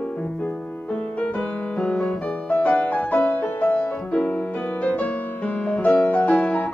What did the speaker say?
(no speech)